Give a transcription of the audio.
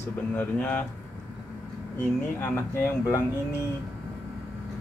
Sebenarnya ini anaknya yang belang ini.